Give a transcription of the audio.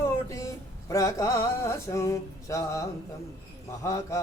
కోటి ప్రకాశం శాంతం మహాకా.